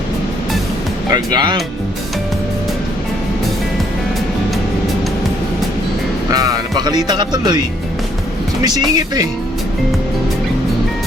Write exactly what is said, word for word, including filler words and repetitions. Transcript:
Taga. Ah, napakalita ka tuloy. Sumisingit eh.